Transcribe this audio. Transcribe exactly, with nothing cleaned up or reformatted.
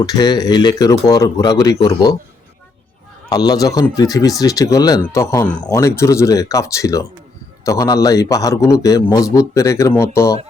উঠে এই লেকের উপর ঘোরাঘুরি করব। আল্লাহ যখন পৃথিবী সৃষ্টি করলেন, তখন অনেক জোরে জোরে কাঁপছিল। তখন আল্লাহ এই পাহাড়গুলোকে মজবুত পেরেকের মতো।